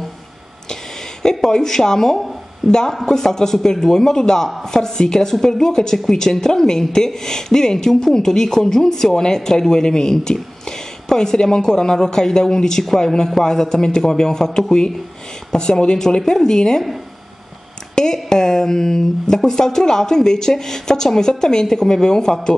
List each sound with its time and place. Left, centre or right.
1.2 s speech: centre
2.1 s a sound: centre
2.9 s speech: centre
17.9 s speech: centre